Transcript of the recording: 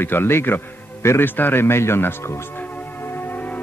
Allegro per restare meglio nascosta.